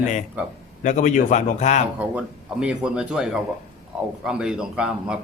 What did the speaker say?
เนี่ย ครับ แล้วก็ไปอยู่ฝั่งตรงข้าม เขาก็เอามีคนมาช่วยเขาก็เอาข้ามไปอยู่ตรงข้ามมา